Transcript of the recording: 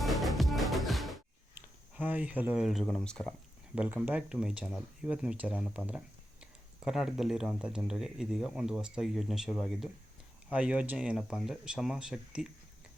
Hi, hello, ಎಲ್ರಿಗೂ ನಮಸ್ಕಾರ. Welcome back to my channel. ಇವತ್ತಿನ ವಿಚಾರ ಏನಪ್ಪ ಅಂದರೆ, ಕರ್ನಾಟಕದಲ್ಲಿರುವಂಥ ಜನರಿಗೆ ಇದೀಗ ಒಂದು ಹೊಸದಾಗಿ ಯೋಜನೆ ಶುರುವಾಗಿದ್ದು, ಆ ಯೋಜನೆ ಏನಪ್ಪ ಅಂದರೆ ಶ್ರಮಶಕ್ತಿ.